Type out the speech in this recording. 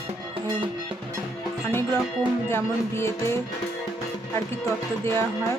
অনেক রকম, যেমন বিয়েতে আর কি তত্ত্ব দেওয়া হয়।